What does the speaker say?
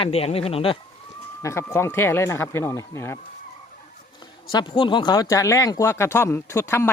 านแดงเลยพี่น้องเด้อ นะครับของแท้เลยนะครับพี่น้องนี่นะครับ สรรพคุณของเขาจะแรงกว่ากระท่อมทุธรรม